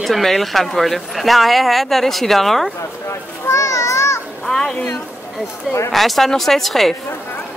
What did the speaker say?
Te melig aan het worden. Nou, hè, daar is hij dan hoor. Arie en Steve. Hij staat nog steeds scheef.